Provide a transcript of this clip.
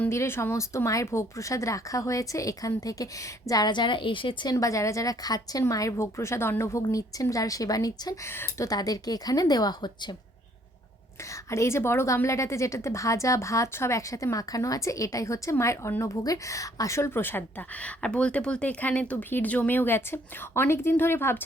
মন্দিরে সমস্ত মায়ের ভোগ প্রসাদ রাখা হয়েছে। এখান থেকে যারা যারা এসেছেন বা যারা যারা খাচ্ছেন, মায়ের ভোগ প্রসাদ অন্নভোগ নিচ্ছেন, যারা সেবা নিচ্ছেন, তো তাদেরকে এখানে দেওয়া হচ্ছে। আর এই যে বড় গামলাটাতে যেটাতে ভাজা ভাত সব একসাথে মাখানো আছে, এটাই হচ্ছে মায়ের অন্নভোগের আসল প্রসাদটা। আর বলতে বলতে এখানে তো ভিড় জমেও গেছে। অনেক দিন ধরে ভাবছি।